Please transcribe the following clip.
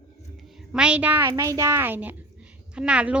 ไม่ได้ไม่ได้เนี่ย ขนาดลุง